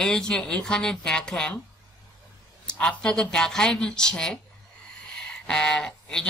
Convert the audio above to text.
এই যে এখানে দেখেন, আপনাকে দেখাই দিচ্ছে। এই।